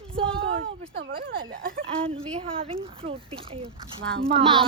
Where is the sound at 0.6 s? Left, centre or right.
Right.